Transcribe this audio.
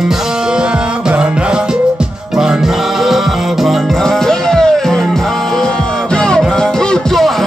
Bana, bana, bana, bana.